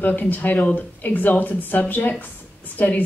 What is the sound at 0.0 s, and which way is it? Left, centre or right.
A woman's voice, left.